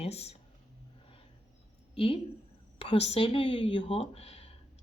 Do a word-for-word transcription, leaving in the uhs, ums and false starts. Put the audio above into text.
І просилюю його.